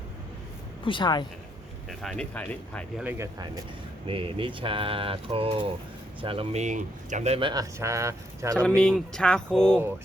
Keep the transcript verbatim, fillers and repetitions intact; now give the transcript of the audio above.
ผู้ชาย เดี๋ยวถ่ายนี่ถ่ายนี่ถ่ายที่เขาเล่นกันถ่ายนี่นี่นี่ชาโค ชาละมิงจำได้ไหมอ่ะชา ชาละมิง ชาโค